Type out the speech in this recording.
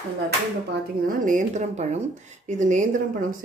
நல்லாயிருக்கும். இப்போ பார்த்தீங்கன்னா நேந்திரம் பழம். இது நேந்திரம் பழம்.